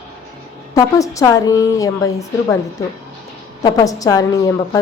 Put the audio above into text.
ತಪಶ್ಚಾರಿಣಿ ಎಂಬ ಹೆಸರು ಬಂದಿತು. ತಪಶ್ಚಾರಿಣಿ ಎಂಬ.